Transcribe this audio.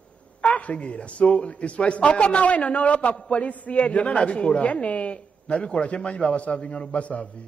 Tegeera. So Spice Diana- Okomawo eno n'oloopa ku poliisi ye. Byonna nabikola. Ne Nabikola, kyemmanyi babasavinga nobasavinga.